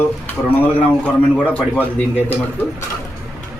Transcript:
200 గ్రాముల కొరమీను కూడా పడిపోతుంది దీనికైతే మటుకు.